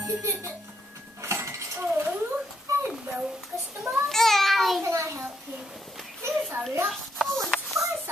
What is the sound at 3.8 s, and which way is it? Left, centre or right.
Babbling, centre.